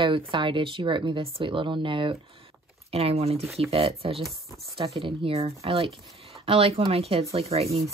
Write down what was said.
So excited. She wrote me this sweet little note and I wanted to keep it, so I just stuck it in here. I like when my kids like write me